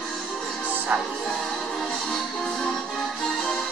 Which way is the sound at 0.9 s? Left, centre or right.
Right.